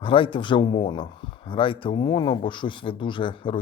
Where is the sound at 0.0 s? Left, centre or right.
Left.